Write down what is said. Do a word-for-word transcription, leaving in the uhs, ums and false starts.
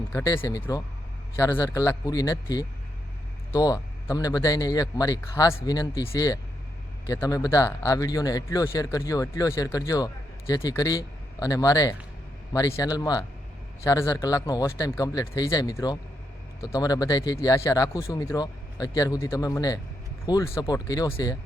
ઘટે છે મિત્રો, ચાર હજાર કલાક પૂરી નથી. તો તમને બધાને એક મારી ખાસ વિનંતી છે કે તમે બધા આ વિડીયોને એટલો શેર કરજો, એટલો શેર કરજો, જેથી કરી અને મારે મારી ચેનલમાં ચાર હજાર કલાકનો watch time complete થઈ જાય મિત્રો. તો તમારે બધાથી એટલી આશા રાખું છું મિત્રો. અત્યાર સુધી તમે મને ફૂલ સપોર્ટ કર્યો છે.